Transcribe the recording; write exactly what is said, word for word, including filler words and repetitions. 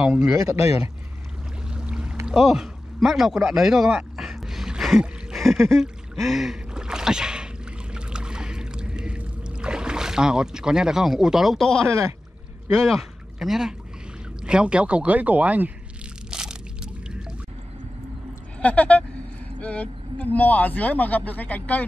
Lưới tận đây rồi này. Ô, mắc độc cái đoạn đấy thôi các bạn. À, có, có nhét được không? Ui, toàn ốc to đây này. Ghê rồi. Em nhét ra. Khéo kéo cầu cưỡi cổ anh. Mò ở dưới mà gặp được cái cành cây.